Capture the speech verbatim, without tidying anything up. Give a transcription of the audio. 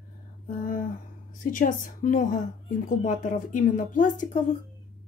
Сейчас много инкубаторов именно пластиковых.